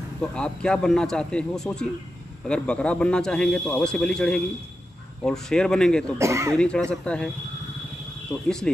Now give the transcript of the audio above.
तो आप क्या बनना चाहते हैं वो सोचिए। अगर बकरा बनना चाहेंगे तो अवश्य बलि चढ़ेगी, और शेर बनेंगे तो बलि कोई नहीं चढ़ा सकता है। तो इसलिए।